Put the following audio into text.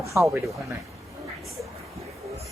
เข้าไปดูข้างใน